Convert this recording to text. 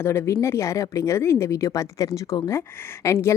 அதோட வின்னர் யார் அப்படிங்கிறது இந்த வீடியோ பார்த்து தெரிஞ்சுக்கோங்க. அண்ட்.